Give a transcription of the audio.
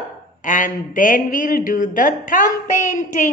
And then we'll do the thumb painting.